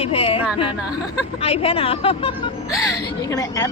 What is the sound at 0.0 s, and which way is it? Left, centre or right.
A woman's voice, left.